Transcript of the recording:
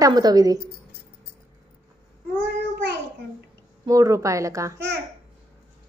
అమ్ముతావు ఇది? 3 రూపాయలకి. 3 రూపాయలకా?